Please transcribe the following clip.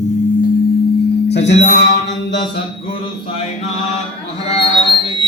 Sachidananda Sadguru Sainath Maharaj.